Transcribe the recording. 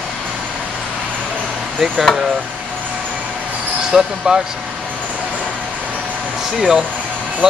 Take our stuffing box and seal.